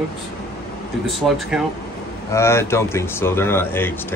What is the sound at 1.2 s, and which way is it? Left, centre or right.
A man's voice, centre.